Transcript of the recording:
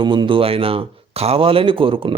ముందు ఆయన కావాలని కోరుకున్నాడు.